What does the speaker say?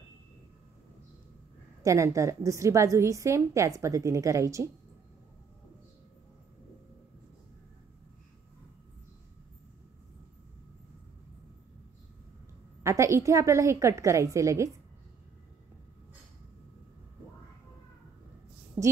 त्यानंतर दुसरी बाजू ही सेम त्याच पद्धतीने करायची. आता इथे आपल्याला हे कट करायचे लगेच. जी.